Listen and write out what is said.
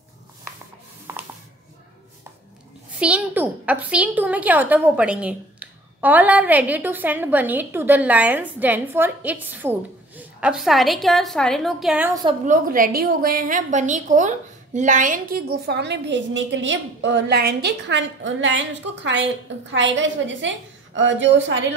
Scene 2, अब scene 2 में क्या होता है वो पढ़ेंगे। All are ready to send Bunny to the lion's den for its food. अब सारे लोग क्या हैं, वो सब लोग रेडी हो गए हैं बनी को लायन की गुफा में भेजने के लिए। लायन उसको खाएगा, इस वजह से जो सारे।